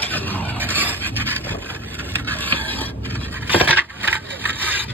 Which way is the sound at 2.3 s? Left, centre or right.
Centre.